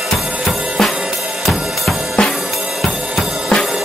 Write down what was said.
(no speech)